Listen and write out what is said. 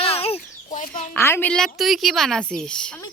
আর মিল্লাত, তুই কি বানাছিস? আমি।